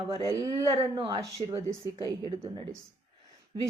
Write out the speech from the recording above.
ಅವರೆಲ್ಲರನ್ನೂ ಆಶೀರ್ವದಿಸಿ ಕೈ ಹಿಡಿದು ನಡೆಸು.